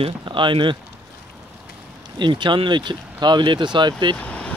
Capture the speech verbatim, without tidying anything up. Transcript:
Aynı imkan ve kabiliyete sahip değil.